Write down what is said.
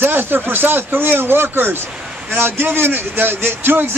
Disaster for South Korean workers. And I'll give you the two examples.